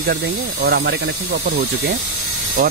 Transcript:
कर देंगे और हमारे कनेक्शन प्रॉपर हो चुके हैं। और।